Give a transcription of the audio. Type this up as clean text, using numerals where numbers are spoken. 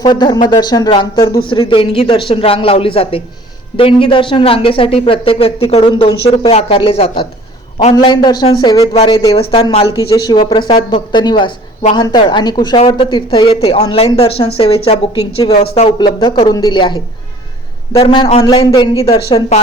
मोफत धर्मदर्शन रांग तर दुसरी देणगी दर्शन रांग लावली जाते. देणगी दर्शन रांगेसाठी प्रत्येक व्यक्तीकडून 200 रुपये आकारले जातात. ऑनलाईन दर्शन सेवेद्वारे देवस्थान मालकीचे शिवप्रसाद भक्तनिवास, वाहनतळ आणि कुशावर्त तीर्थ येथे ऑनलाईन दर्शन सेवेच्या बुकिंगची व्यवस्था उपलब्ध करून दिली आहे. दरम्यान ऑनलाईन देणगी दर्शन.